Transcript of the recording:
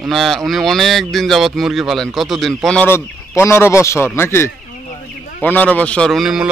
উনি অনেক দিন যাবত মুরগি পালেন। কতদিন? 15 বছর নাকি? 15 বছর উনি।